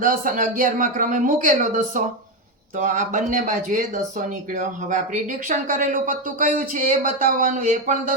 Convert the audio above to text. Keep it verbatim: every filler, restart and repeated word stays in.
દસ અને અગિયારમાં ક્રમે મૂકેલો દસો, તો આ બંને બાજુએ દસો નીકળ્યો. હવે આ પ્રિડિક્શન કરેલું પત્તું કયું છે એ બતાવવાનું, એ પણ.